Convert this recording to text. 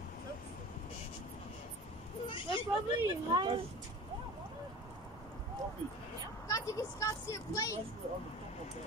They're probably higher. Got to get Scott see a plane.